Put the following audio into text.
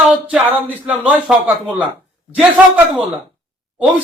হচ্ছে আরাবুল ইসলাম নয়, শওকত মোল্লা। যে শওকত মোল্লা।